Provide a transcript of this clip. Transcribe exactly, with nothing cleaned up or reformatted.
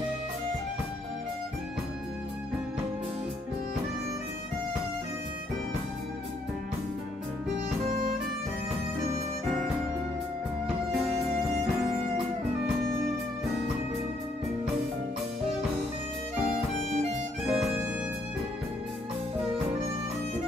(no speech)